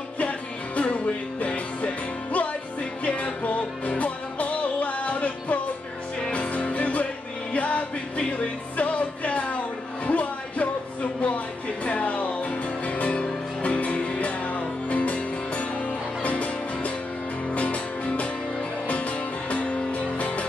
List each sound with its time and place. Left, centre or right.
0.2 s music: left